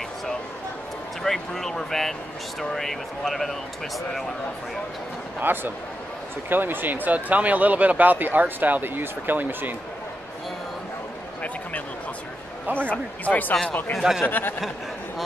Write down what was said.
So it's a very brutal revenge story with a lot of other little twists that I don't want to ruin for you. Awesome. So Killing Machine. So tell me a little bit about the art style that you use for Killing Machine. I have to come in a little closer. Oh my God. He's very soft-spoken. Gotcha.